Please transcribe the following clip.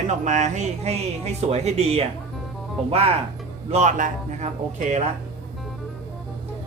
ออกมาให้สวยให้ดีอ่ะ ผมว่ารอดแล้วนะครับ โอเคแล้ว